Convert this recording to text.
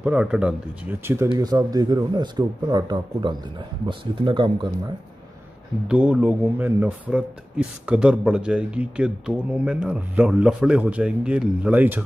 ऊपर आटा डाल दीजिए अच्छी तरीके से। आप देख रहे हो ना, इसके ऊपर आटा आपको डाल देना है, बस इतना काम करना है। दो लोगों में नफ़रत इस कदर बढ़ जाएगी कि दोनों में ना लफड़े हो जाएंगे, लड़ाई झगड़े।